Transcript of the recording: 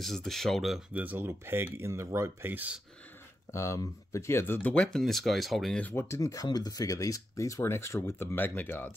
This is the shoulder. There's a little peg in the rope piece. But yeah, the weapon this guy is holding is what didn't come with the figure. These were an extra with the MagnaGuards.